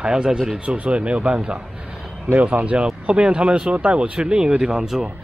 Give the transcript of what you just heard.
还要在这里住，所以没有办法，没有房间了。后面他们说带我去另一个地方住。